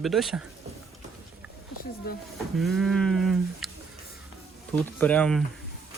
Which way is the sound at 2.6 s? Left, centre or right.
Centre.